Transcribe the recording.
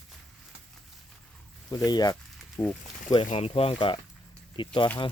ผู้ใดอยากปลูกกล้วยหอมทองก็ ติดต่อทาง